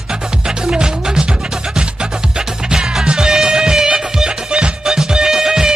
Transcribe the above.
Não.